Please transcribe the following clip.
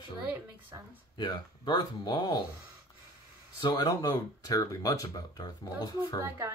It makes sense. Yeah, Darth Maul. So I don't know terribly much about Darth Maul. Darth Maul's that guy.